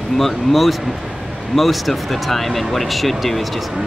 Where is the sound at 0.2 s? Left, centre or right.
Centre.